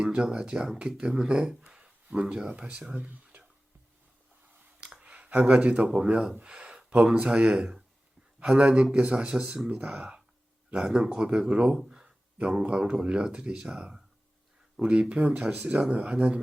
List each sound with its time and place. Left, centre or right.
0.0 s speech: centre
4.8 s a sound: centre
5.3 s speech: right; by 9.6 s centre
9.6 s speech: right
14.8 s speech: right